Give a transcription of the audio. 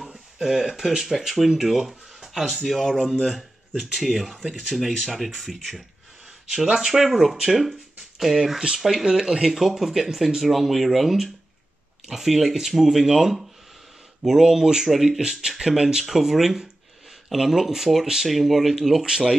A perspex window as they are on the tail. I think it's a nice added feature. So that's where we're up to. Despite the little hiccup of getting things the wrong way around, I feel like it's moving on. We're almost ready to commence covering, and I'm looking forward to seeing what it looks like.